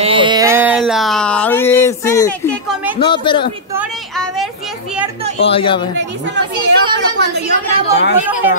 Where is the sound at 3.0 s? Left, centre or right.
Centre.